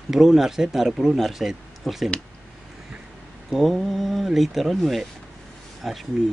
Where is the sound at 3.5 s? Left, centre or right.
Centre.